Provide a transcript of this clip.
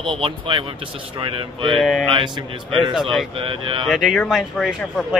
Well, one play, I would have just destroyed him, but I assumed he was better, so that was bad, yeah. Yeah, dude, you're my inspiration for playing.